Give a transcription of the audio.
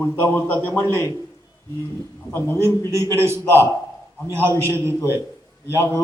बोलता बोलता ते म्हणले की आता नवीन पिढीकडे सुद्धा आम्ही हा विषय देतोय. या.